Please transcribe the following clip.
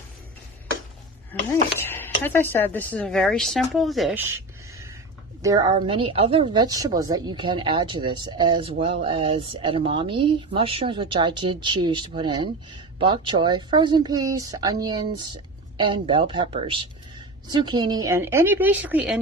All right, as I said, this is a very simple dish. There are many other vegetables that you can add to this, as well as edamame mushrooms, which I did choose to put in, bok choy, frozen peas, onions, and bell peppers, zucchini, and basically any